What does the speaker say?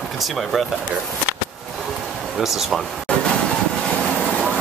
You can see my breath out here. This is fun.